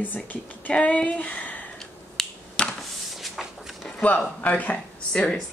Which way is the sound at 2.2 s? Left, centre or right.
Centre.